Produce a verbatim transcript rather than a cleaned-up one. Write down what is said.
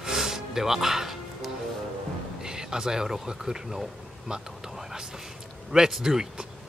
では、えー、アザヤロが来るのを待とうと思います。 Let's do it!